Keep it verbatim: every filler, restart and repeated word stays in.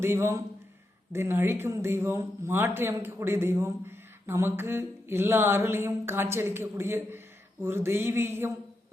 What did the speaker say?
தெய்வம், தென் அழிக்கும் தெய்வம், மாற்றி அமைக்கக்கூடிய தெய்வம், நமக்கு எல்லா அருளையும் காட்சியளிக்கக்கூடிய ஒரு தெய்வீகம்.